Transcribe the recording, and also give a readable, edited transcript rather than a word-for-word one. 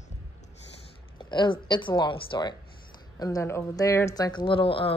It's a long story. And then over there, it's like a little